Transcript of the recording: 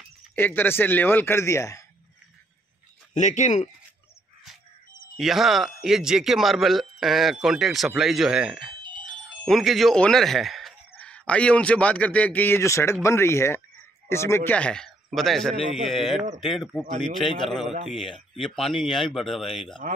एक तरह से लेवल कर दिया है, लेकिन यहाँ ये जेके marble contract supply जो है उनके जो ओनर है, आइए उनसे बात करते हैं कि ये जो सड़क बन रही है इसमें क्या है, बताएं सर। ये 1.5 फुट नीचे ही कर रखी है, ये पानी यहाँ ही बढ़ रहेगा।